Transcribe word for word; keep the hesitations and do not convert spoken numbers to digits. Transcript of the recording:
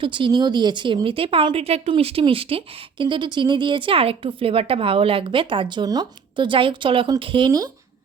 একটু চিনিও দিয়েছি, এমনিতেই পাউরুটিটা একটু মিষ্টি মিষ্টি, কিন্তু একটু চিনি দিয়েছি আর একটু ফ্লেভারটা ভালো লাগবে তার জন্য। তো যাই হোক, চলো এখন খেয়ে নিই।